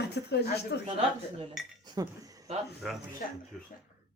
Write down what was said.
Sen rahat mısın öyle? Rahat mısın? Rahat mısın? Yok.